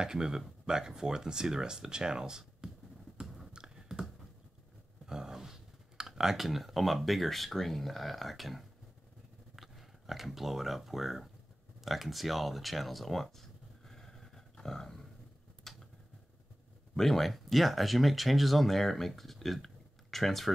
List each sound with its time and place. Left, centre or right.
0.0 s speech: centre
3.2 s a sound: centre
5.0 s speech: centre
11.8 s a sound: centre
15.7 s mechanisms: centre
16.9 s speech: centre